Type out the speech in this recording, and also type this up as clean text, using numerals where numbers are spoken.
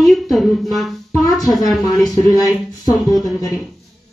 संयुक्त रूपमा 5000 मानिसहरूलाई सम्बोधन गरे।